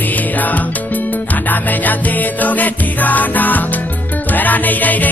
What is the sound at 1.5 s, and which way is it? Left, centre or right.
Music, left.